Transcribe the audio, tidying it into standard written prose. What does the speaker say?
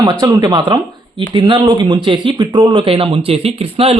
మచ్చలు ఉంటే మాత్రం ఈ టిన్నర్లోకి ముంచేసి, పెట్రోల్లోకైనా ముంచేసి, కృష్ణాయిల్.